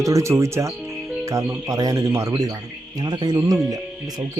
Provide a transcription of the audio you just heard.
ചോദിച്ചാൽ കാരണം പറയാനൊരു മറുപടി കാണും. ഞങ്ങളുടെ കയ്യിലൊന്നുമില്ല, എന്റെ സൗഖ്യം.